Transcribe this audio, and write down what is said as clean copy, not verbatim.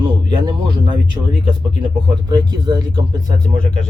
Ну, я не можу навіть чоловіка спокійно поховати. Про які взагалі компенсації може каже.